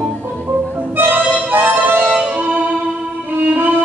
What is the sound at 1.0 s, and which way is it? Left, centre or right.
Music, right.